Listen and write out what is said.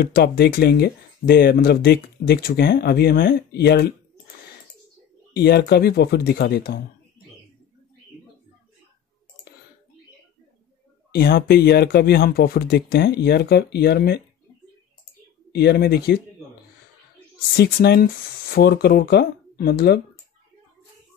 तो आप देख लेंगे, मतलब देख चुके हैं। अभी मैं ईयर का भी प्रॉफिट दिखा देता हूँ। यहाँ पे ईयर का भी हम प्रॉफिट देखते हैं। ईयर में देखिए 694 करोड़ का मतलब।